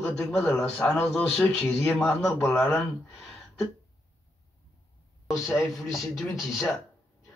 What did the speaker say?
Degmada Laascanood oo soo jeediyey mahadnaq ballaaran hoose ay fulisay dumintiisa.